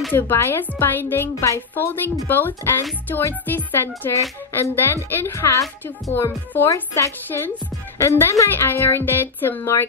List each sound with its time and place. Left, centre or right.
0.1 s a woman's voice: left
6.1 s speech: left
6.7 s a woman's voice: left